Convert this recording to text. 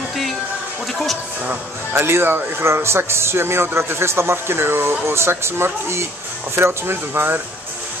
Út í kúk, sko. Já. En líða einhverjar 6-7 mínútur eftir fyrsta markinu og 6 mörk á 30 mínútum, það er.